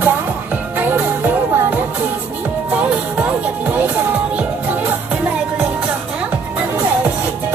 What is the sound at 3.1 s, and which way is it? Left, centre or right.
Music, right.